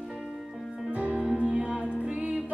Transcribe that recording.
Не открывай.